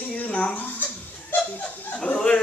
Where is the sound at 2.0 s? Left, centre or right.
Centre.